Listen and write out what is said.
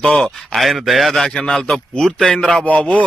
ఆయన దయాదాక్షిణ్యాలతో పూర్తయిందిరా బాబు.